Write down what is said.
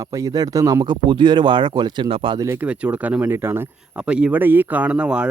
അപ്പോൾ ഇതെടുത്ത് നമുക്ക് പുതിയൊരു വാഴ കൊലച്ചിട്ടുണ്ട്. അപ്പോൾ അതിലേക്ക് വെച്ച് കൊടുക്കാനും വേണ്ടിയിട്ടാണ്. അപ്പോൾ ഇവിടെ ഈ കാണുന്ന വാഴ.